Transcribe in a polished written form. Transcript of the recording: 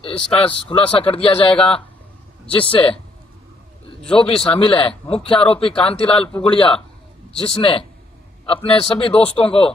इसका खुलासा कर दिया जाएगा, जिससे जो भी शामिल है, मुख्य आरोपी कांतिलाल पुगलिया, जिसने अपने सभी दोस्तों को